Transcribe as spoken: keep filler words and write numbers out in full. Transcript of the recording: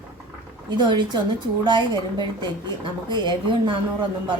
ഇതൊഴിച്ചൊന്ന് ചൂടായി വരുമ്പോഴത്തേക്ക് നമുക്ക് എവിയോൺ നാനൂറെന്നും.